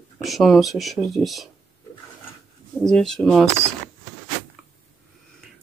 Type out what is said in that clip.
Что у нас еще здесь? Здесь у нас.